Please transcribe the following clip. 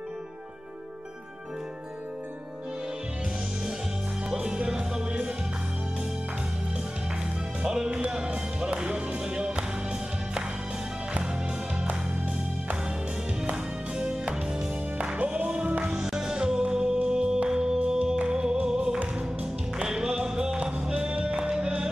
¿Puede usted aplaudir? Aleluya, maravilloso Señor. Cordero que bajaste.